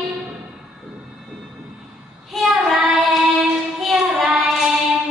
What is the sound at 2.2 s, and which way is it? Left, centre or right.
Child singing, centre.